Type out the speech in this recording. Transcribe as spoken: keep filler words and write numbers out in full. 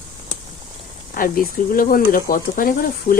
আর বিস্কুটগুলো বন্ধুরা কতখানি করে ফুলে।